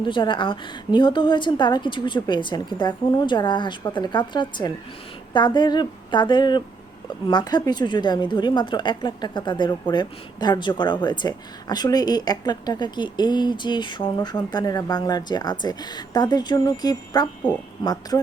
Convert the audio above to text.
কিন্তু যারা নিহত হয়েছেন তারা কিছু কিছু পেয়েছেন, কিন্তু এখনও যারা হাসপাতালে কাতরাচ্ছেন তাদের তাদের মাথা পিছু যদি আমি ধরি মাত্র 1 লাখ টাকা তাদের উপরে ধার্য করা হয়েছে। আসলে এই 1 লাখ টাকা কি এই যে স্বর্ণ সন্তানেরা বাংলার যে আছে তাদের জন্য কি প্রাপ্য? মাত্র